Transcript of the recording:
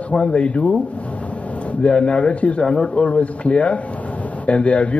When they do, their narratives are not always clear and their views.